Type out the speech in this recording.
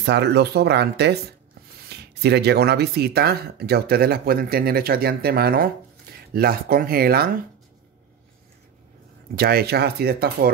Los sobrantes. Si les llega una visita, ya ustedes las pueden tener hechas de antemano. Las congelan. Ya hechas así de esta forma.